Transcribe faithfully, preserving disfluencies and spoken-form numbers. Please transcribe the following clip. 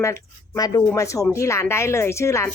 มามาดูมาชมที่ร้านได้เลยชื่อร้าน